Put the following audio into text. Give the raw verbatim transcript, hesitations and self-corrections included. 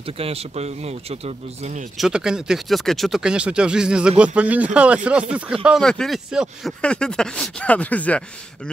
Ты, конечно, по- ну, что-то заметишь. Что-то, ты хотел сказать, что-то, конечно, у тебя в жизни за год поменялось, раз ты с Крауна пересел. Да, друзья.